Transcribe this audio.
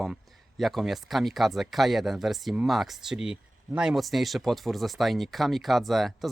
Jaką jest Kamikaze K1 w wersji Max, czyli najmocniejszy potwór ze stajni Kamikaze. To